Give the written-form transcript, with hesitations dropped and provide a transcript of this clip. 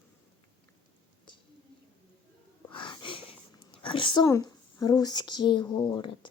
Херсон, русский город.